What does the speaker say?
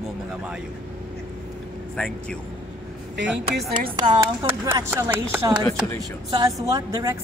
Mo mga maayo. Thank you. Thank you, Sir Sam. Congratulations. Congratulations. So as what Direk